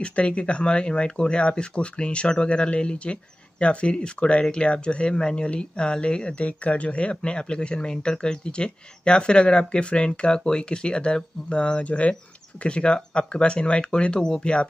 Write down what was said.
इस तरीके का हमारा इनवाइट कोड है। आप इसको स्क्रीनशॉट वगैरह ले लीजिए या फिर इसको डायरेक्टली आप जो है मैन्युअली ले देख कर जो है अपने एप्लीकेशन में इंटर कर दीजिए, या फिर अगर आपके फ्रेंड का कोई किसी अदर जो है किसी का आपके पास इनवाइट कोड है तो वो भी आप।